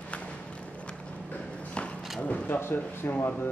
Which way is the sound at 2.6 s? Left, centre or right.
Left.